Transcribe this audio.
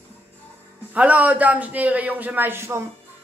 Hallo dames en heren, jongens en meisjes van